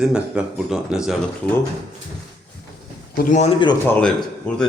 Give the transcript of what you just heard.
Mətbəx burada nəzərdə tutulub. Xudmani bir otaqlı evdir. Burada.